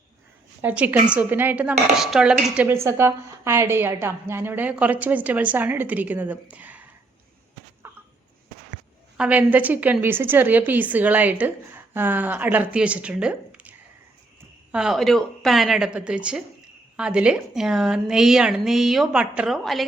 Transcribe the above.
Chicken സൂപ്പിനായിട്ട് നമുക്കിഷ്ടമുള്ള വെജിറ്റബിൾസൊക്കെ add ചെയ്യാം കേട്ടോ. ഞാനിവിടെ കുറച്ച് വെജിറ്റബിൾസാണ് എടുത്തിരിക്കുന്നത്. ആ വെന്ത ചിക്കൻ പീസ് ചെറിയ പീസുകളായിട്ട് അടർത്തി വെച്ചിട്ടുണ്ട്. ഒരു പാൻ അടുപ്പത്ത് വെച്ച് അതിൽ നെയ്യോ ബട്ടറോ അല്ലെങ്കിൽ